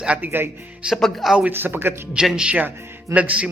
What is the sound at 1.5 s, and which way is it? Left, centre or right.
Speech, right.